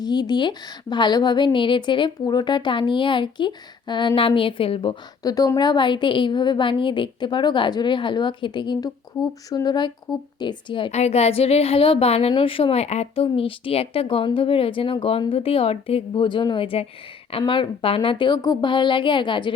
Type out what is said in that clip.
ঘি দিয়ে ভালোভাবে নেড়ে চেড়ে পুরোটা টানিয়ে আর কি নামিয়ে ফেলবো। তো তোমরাও বাড়িতে এইভাবে বানিয়ে দেখতে পারো। গাজরের হালুয়া খেতে কিন্তু খুব সুন্দর হয়, খুব টেস্টি হয়। আর গাজরের হালুয়া বানানোর সময় এত মিষ্টি একটা গন্ধ বেরোয় যেন গন্ধতেই অর্ধেক ভোজন হয়ে যায়। আমার বানাতেও খুব ভালো লাগে আর গাজরের।